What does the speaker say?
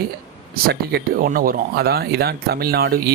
Certificate ஒன்று வரும். இதான் தமிழ்நாடு.